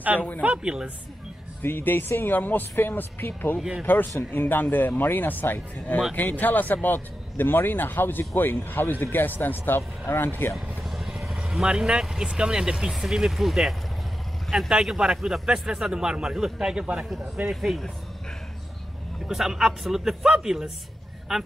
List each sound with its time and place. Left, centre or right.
0.4 s speech: right
1.6 s speech: left
10.8 s vehicle: centre
11.4 s a man's voice: centre
17.5 s speech: centre
19.2 s a man's voice: centre